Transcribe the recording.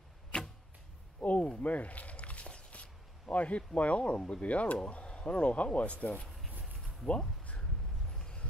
Oh man, I hit my arm with the arrow. I don't know how I stand. What?